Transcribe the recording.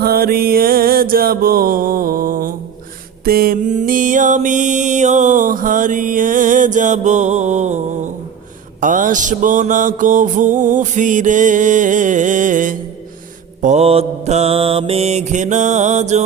হারিয়ে যাব, তেমনি আমিও হারিয়ে যাব, আসবো না কভু ফিরে। পদ্মা মেঘনা।